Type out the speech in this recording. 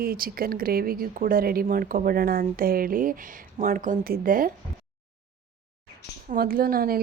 Chicken ಗ್ರೇವಿಗೂ ಕೂಡ ready ಮಾಡ್ಕೊಬಿಡೋಣ ಅಂತ ಹೇಳಿ ಮಾಡ್ಕೊತಿದ್ದೆ. ಮೊದಲು ನಾನಿಲ್ಲಿ.